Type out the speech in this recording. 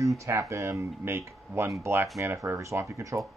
Tap him, make 1 black mana for every swamp you control.